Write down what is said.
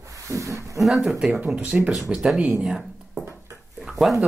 Un altro tema, appunto, sempre su questa linea, quando